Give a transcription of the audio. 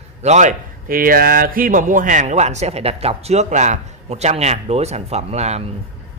Rồi thì khi mà mua hàng các bạn sẽ phải đặt cọc trước là 100.000 đối với sản phẩm là.